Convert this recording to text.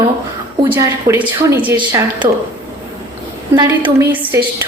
উজাড় করেছ নিজের স্বার্থ। নারী তুমি শ্রেষ্ঠ।